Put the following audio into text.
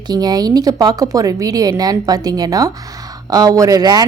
இருக்கீங்க? இன்றைக்கி பார்க்க போகிற வீடியோ என்னன்னு பார்த்தீங்கன்னா, ஒரு